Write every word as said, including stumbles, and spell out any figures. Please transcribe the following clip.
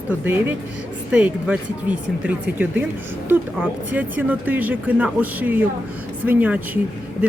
дев'ять, стейк двадцять вісім тридцять один. Тут акція цінотижики на ошийок свинячий.